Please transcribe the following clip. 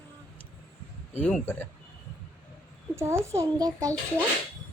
એ શું કરે? જો સંજય કઈ છે.